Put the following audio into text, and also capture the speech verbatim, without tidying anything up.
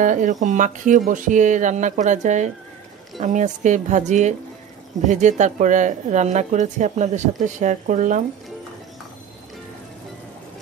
এরকম মাখিয়ে বসিয়ে রান্না করা যায়। আমি আজকে ভাজিয়ে ভেজে তারপরে রান্না করেছি, আপনাদের সাথে শেয়ার করলাম।